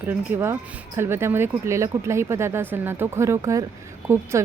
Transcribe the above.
किंवा खलबत्त्यामध्ये कुटलेला कुठलाही पदार्थ असेल ना, तो खरोखर खूप.